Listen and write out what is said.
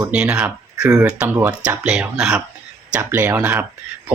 นี้นะครับ คือตำรวจจับแล้วนะครับ จับแล้วนะครับ